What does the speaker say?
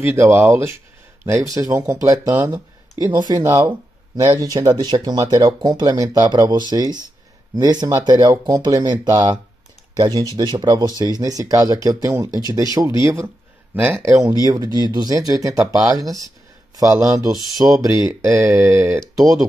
Videoaulas, né? E vocês vão completando e no final, né, a gente ainda deixa aqui um material complementar para vocês. Nesse material complementar que a gente deixa para vocês, nesse caso aqui a gente deixa o livro, né? É um livro de 280 páginas falando sobre todo.